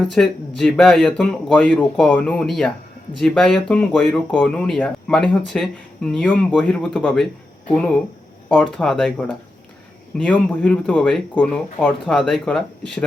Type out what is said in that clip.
হচ্ছে জিবায়াতুন গয়রু কনুনিয়া। জিবায়াতুন গয়রু কনুনিয়া মানে হচ্ছে নিয়ম বহির্ভূতভাবে কোনো অর্থ আদায় করা। নিয়ম বহির্ভূতভাবে কোনো অর্থ আদায় করা, সেটা।